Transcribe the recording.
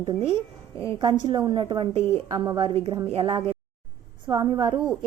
ఉంటుంది. కంచిలో ఉన్నటువంటి అమ్మవారి విగ్రహం ఎలాగైతే స్వామివారు.